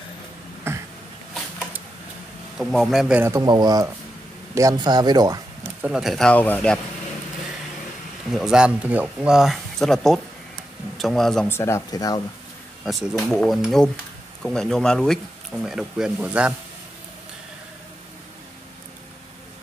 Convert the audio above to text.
Tông màu hôm nay em về là tông màu đen pha với đỏ, rất là thể thao và đẹp. Thương hiệu Giant, thương hiệu cũng rất là tốt trong dòng xe đạp thể thao rồi. Và sử dụng bộ nhôm, công nghệ nhôm Alux, công nghệ độc quyền của Gian.